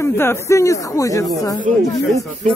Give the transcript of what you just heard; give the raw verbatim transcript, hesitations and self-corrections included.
Да, все не сходится.